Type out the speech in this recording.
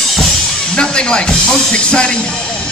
Nothing like it. Most exciting.